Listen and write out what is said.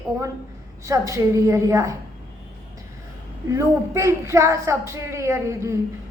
On subsidiary आहे. लुपिनच्या सबसिडियरीनी.